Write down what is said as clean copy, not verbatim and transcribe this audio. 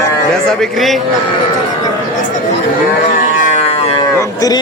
বেচা বিক্রি 29।